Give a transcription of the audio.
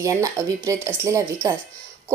यांना अभिप्रेत असलेला विकास.